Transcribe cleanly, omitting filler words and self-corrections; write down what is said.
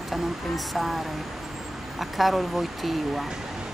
A non pensare a Karol Wojtyła.